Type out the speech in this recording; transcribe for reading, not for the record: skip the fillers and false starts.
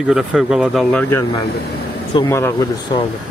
Görə fövqəladə hallar gəlməlidir? Çox maraqlı bir sualdır.